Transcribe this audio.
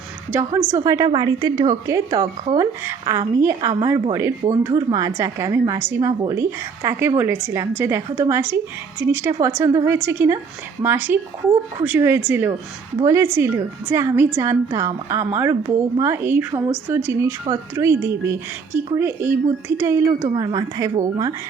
যখন সোফাটা বাড়িতে ঢোকে তখন আমি আমার বরের বন্ধুর মা, যাকে আমি মাসিমা বলি, তাকে বলেছিলাম যে দেখো তো মাসি, জিনিসটা পছন্দ হয়েছে কি না। মাসি খুব খুশি হয়েছিল, বলেছিল যে আমি জানতাম আমার বৌমা এই সমস্ত জিনিসপত্রই দেবে, কি করে এই বুদ্ধিটা এলো তোমার মাথায় বৌমা।